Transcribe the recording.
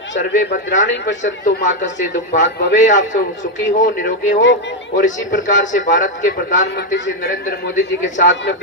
सर्वे भद्राणि पश्यन्तु मा कश्चित् दुःखभाग् भवेत्। आप सब सुखी हो, निरोगी हो और इसी प्रकार से भारत के प्रधानमंत्री श्री नरेंद्र मोदी जी के साथ में।